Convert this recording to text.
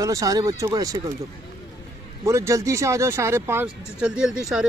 चलो सारे बच्चों को ऐसे कर दो, बोलो जल्दी से आ जाओ सारे पास, जल्दी जल्दी सारे।